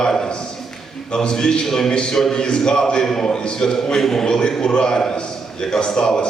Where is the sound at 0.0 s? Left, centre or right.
Centre.